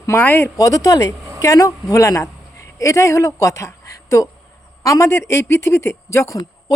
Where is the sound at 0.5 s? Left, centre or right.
Left.